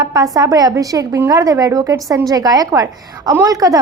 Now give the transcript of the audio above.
Sable, Abhishek Bhingardive, advocate Sanjay Gaikwad, Amol Kadam.